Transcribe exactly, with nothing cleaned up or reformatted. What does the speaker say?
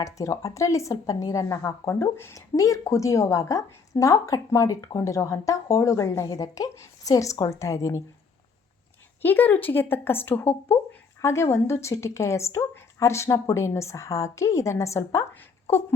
ಮಾಡ್ತೀರೋ ಅದರಲ್ಲಿ ಸ್ವಲ್ಪ ನೀರನ್ನು ಹಾಕ್ಕೊಂಡು ನೀರು ಕುದಿಯೋವಾಗ ನಾವು ಕಟ್ ಮಾಡಿಟ್ಕೊಂಡಿರೋ ಅಂಥ ಹೋಳುಗಳನ್ನ ಇದಕ್ಕೆ ಸೇರಿಸ್ಕೊಳ್ತಾ ಇದ್ದೀನಿ. ಈಗ ರುಚಿಗೆ ತಕ್ಕಷ್ಟು ಉಪ್ಪು, ಹಾಗೆ ಒಂದು ಚಿಟಿಕೆಯಷ್ಟು ಅರಿಶಿನ ಪುಡಿಯನ್ನು ಸಹ ಹಾಕಿ ಇದನ್ನು ಸ್ವಲ್ಪ ಕುಕ್.